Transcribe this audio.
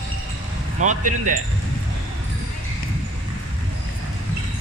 回ってるんで。